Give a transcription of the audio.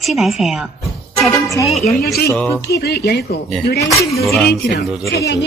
마세요. 자동차의 연료주 입구 캡을 열고 노란색 노즐을 들어 차량의.